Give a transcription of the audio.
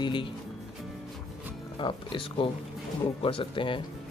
Easily आप इसको move कर सकते हैं।